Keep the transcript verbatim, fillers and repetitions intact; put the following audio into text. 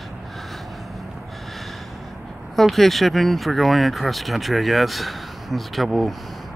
Okay shipping for going across the country, I guess. There's a couple.